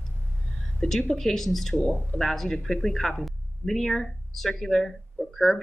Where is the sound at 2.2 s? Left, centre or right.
Centre.